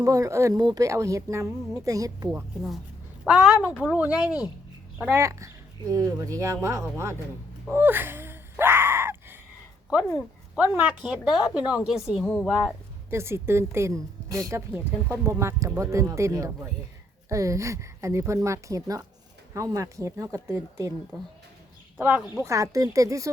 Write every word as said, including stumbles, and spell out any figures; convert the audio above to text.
บ่เอิ้นหมู่ไปเอาเห็ดนำมีแต่เห็ดปวกพี่น้องป้ามังผู้รู้ใหญ่นี่ก็ได้อะ เออบัดนี้ย่างมาออกมาตัวนี้ คนคนมักเห็ดเด้อพี่น้องจังสิฮู้ว่าจังสิตื่นเต้นเรื่องกับเห็ดคันคนบ่มักก็บ่ตื่นเต้นดอก เออ อันนี้เพิ่นมักเห็ดเนาะเฮามักเห็ดเฮาก็ตื่นเต้นตัว แต่ว่าผู้ขาตื่นเต้นที่สุด.